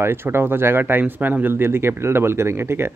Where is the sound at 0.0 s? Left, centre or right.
Right.